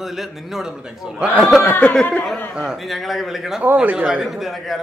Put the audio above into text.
നിന്നോട് നമ്മൾ thanks പറയും. നീ ഞങ്ങളൊക്കെ വിളിക്കണം. ഓ, വിളിക്കാം. വരും, ഇത് കണക്ക്.